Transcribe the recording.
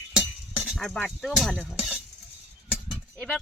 আর বাটতেও ভালো হয়। এবার।